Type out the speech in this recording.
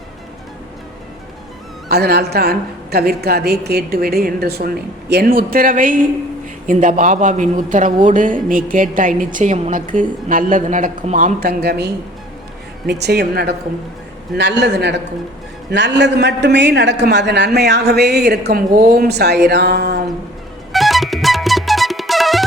அதனால்தான் தவிர்க்காதே, கேட்டுவிடு என்று சொன்னேன். என் உத்தரவை இந்த பாபாவின் உத்தரவோடு நீ கேட்டாய், நிச்சயம் உனக்கு நல்லது நடக்கும். ஆம் தங்கமே, நிச்சயம் நடக்கும், நல்லது நடக்கும், நல்லது மட்டுமே நடக்கும், அது நன்மையாகவே இருக்கும். ஓம் சாய்ராம்.